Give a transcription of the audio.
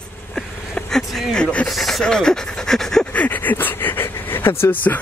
Dude, I'm so... I'm so sorry.